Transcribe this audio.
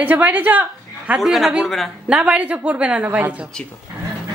বাইরে চ, হাত দিয়ে খাবি না, বাইরে চ, পড়বে না, না বাইরে চ। তো।